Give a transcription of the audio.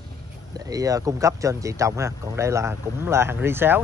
để cung cấp cho anh chị trồng ha. Còn đây là cũng là hàng ri 6.